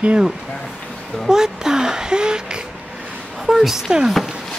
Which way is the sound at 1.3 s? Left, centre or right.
Centre.